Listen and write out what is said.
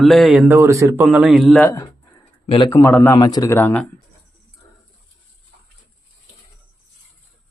உள்ளே எந்த ஒரு சிற்பங்களும் இல்லை, விளக்கு மடம் தான் அமைச்சிருக்கிறாங்க.